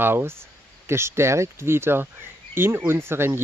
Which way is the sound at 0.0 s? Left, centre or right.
Right.